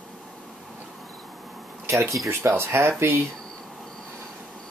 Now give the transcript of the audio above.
Got to keep your spouse happy.